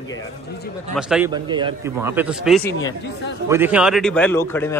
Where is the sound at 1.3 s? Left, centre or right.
Centre.